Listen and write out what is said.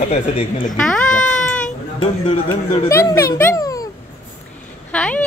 तो ऐसे देखने लग गई। हाय। दुम दुड़ दुम दुड़ दुम दुड़। हाय।